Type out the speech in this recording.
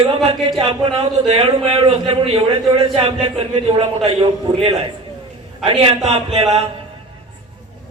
भाग्याचे आपण आहोत, तो दयाळू मयाळू असल्यामुळे एवढ्या तेवढ्याच्या आपल्या कन्येत एवढा मोठा योग पुरलेला आहे. आणि आता आपल्याला.